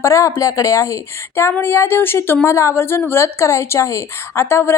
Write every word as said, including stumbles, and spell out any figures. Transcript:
आपल्याकडे आहे. त्यामुळे या दिवशी तुम्हाला आवर्जून व्रत करायचे आहे. आता व्रत.